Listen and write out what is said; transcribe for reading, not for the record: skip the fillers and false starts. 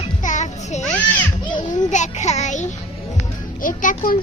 একটা আছে, চলুন দেখাই। এটা কোন।